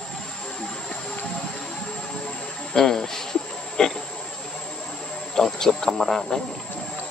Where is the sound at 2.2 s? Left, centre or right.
Left.